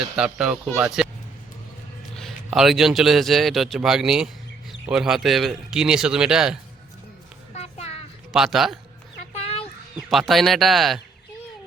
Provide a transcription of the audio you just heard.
তাপটাও খুব আছে। আরেকজন চলে এসেছে, এটা হচ্ছে ভাগ্নি। ওর হাতে কি নিয়ে এসো তুমি? এটা পাতা, পাতাই না এটা।